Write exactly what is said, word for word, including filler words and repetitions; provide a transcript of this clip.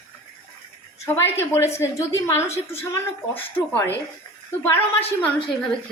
সবাইকে বলেছিলেন, যদি মানুষ একটু সামান্য কষ্ট করে তো বারো মাসই মানুষ এইভাবে।